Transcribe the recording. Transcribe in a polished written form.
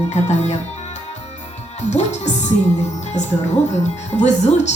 Таня. Будь сильним, здоровим, везучим.